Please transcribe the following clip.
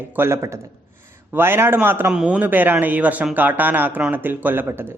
കൊല്ലപ്പെട്ടത്. വയനാട് മാത്രം 3 പേരാണ് ഈ വർഷം കാട്ടാന ആക്രമണത്തിൽ കൊല്ലപ്പെട്ടത്.